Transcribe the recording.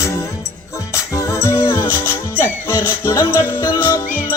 ചക്കര കുടം തൊട്ട് നോക്കി.